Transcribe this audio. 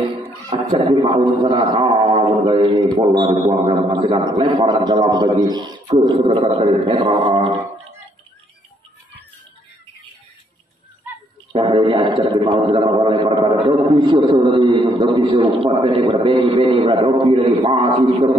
Aceh bin Maun sana, namun kali ini bola dibuang dan menghasilkan lemparan dalam bagi kesebelasan dari Netral A. Dan kali ini Aceh bin Maun sudah melakukan lempar pada Dopi Sioso tadi, Dopi Sioso umpan pendek pada Benny, Benny pada Dopi lagi, masih Dopi.